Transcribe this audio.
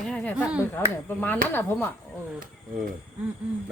แค่เบอร์เขาเนี่ยประมาณนั้นแหละผมอ่ะเออ เออ อืมอืม